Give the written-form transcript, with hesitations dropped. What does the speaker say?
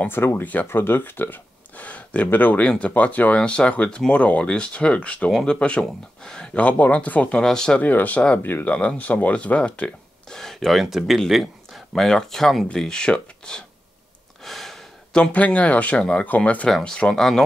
För olika produkter. Det beror inte på att jag är en särskilt moraliskt högstående person. Jag har bara inte fått några seriösa erbjudanden som varit värt det. Jag är inte billig, men jag kan bli köpt. De pengar jag tjänar kommer främst från annonser.